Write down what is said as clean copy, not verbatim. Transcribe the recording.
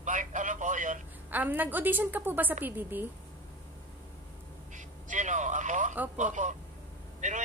Bakit ano po yun? Nag-audition ka po ba sa PBB? Sino? Ako? Opo. Opo. Pero